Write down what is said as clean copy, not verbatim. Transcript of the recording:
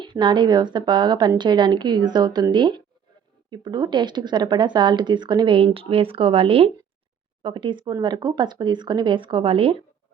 నాడీ వ్యవస్థ బాగా పనిచేయడానికి యూజ్ అవుతుంది. ఇప్పుడు టేస్ట్కి సరిపడా సాల్ట్ తీసుకొని వేసుకోవాలి. 1 టీ స్పూన్ వరకు పసుపు తీసుకొని వేసుకోవాలి.